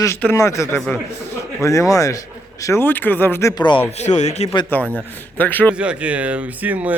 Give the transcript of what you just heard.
Ж 13 тепер, понімаєш? Шелудько завжди прав. Все, які питання. Так що, всякі, всім.